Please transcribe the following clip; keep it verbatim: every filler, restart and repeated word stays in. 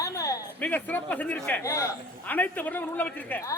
மிக சிறப்பா செஞ்சிருக்க. அனைத்து பொருளும் உள்ள வச்சிருக்க.